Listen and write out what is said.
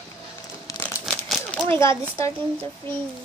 Oh my god, it's starting to freeze.